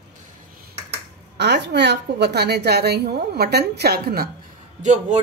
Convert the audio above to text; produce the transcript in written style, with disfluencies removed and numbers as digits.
आज मैं आपको बताने जा रही हूँ मटन चाखना, जो।